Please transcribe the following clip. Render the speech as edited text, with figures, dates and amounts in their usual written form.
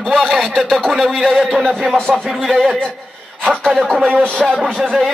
البواقي حتى تكون ولايتنا في مصاف الولايات. حق لكم أيها الشعب الجزائري.